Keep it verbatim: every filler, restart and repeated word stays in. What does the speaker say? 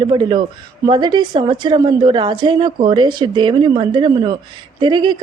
ఏలుబడిలో మొదటి సంవత్సరమందు రాజైన కోరెషు దేవుని మందిరమును తిరిగి.